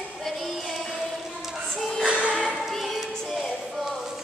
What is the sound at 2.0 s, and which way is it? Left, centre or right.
Music, centre.